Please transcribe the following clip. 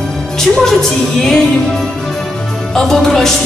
Чи може тією? Або краще.